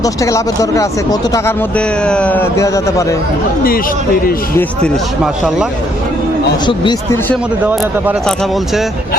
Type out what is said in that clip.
10 টাকা লাভের দরকার আছে, কত টাকার মধ্যে দেওয়া যেতে পারে? 20-30। 20-30, মাশাআল্লাহ। দর্শক 20-30-এর মধ্যে দেওয়া যেতে পারে চাচা বলছে।